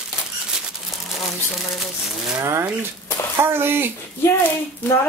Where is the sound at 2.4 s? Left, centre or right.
Right.